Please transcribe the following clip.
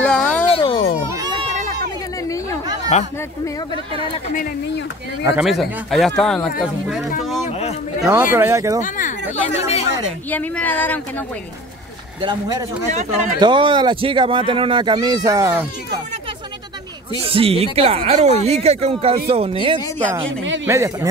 Claro. La camisa del niño. ¿Ah? La camisa, allá está en la casa. No, pero allá quedó. Y a mí me va a dar aunque no juegue. De las mujeres son estos hombres. Todas las chicas van a tener una camisa. Una calzoneta también. Sí, claro, y que un calzoneta. Media.